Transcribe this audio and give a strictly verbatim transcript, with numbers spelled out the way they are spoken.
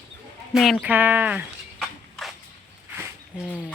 แมนค่ะ อืม